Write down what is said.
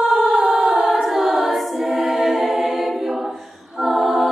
What a Savior!